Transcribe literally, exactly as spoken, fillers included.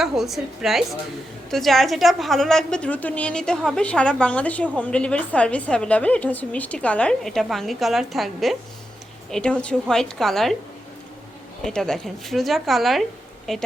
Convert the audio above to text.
Wholesale price. তো যার যেটা ভালো লাগবে দ্রুত নিয়ে নিতে হবে। সারা বাংলাদেশে home delivery service available. এটা হচ্ছে মিষ্টি কালার, এটা বাঙ্গি কালার থাকবে, এটা হচ্ছে হোয়াইট কালার, এটা দেখেন ফিরোজা কালার। এটা।